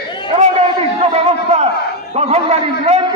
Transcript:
এবং এই বিশ্ব ব্যবস্থা দখলদারি।